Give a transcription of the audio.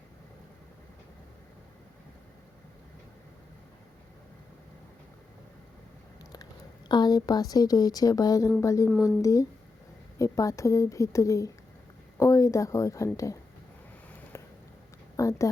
আর এর পাশেই রয়েছে বজরংবলীর মন্দির, এই পাথরের ভিতরেই। ওই দেখো ওইখানটায়। আর।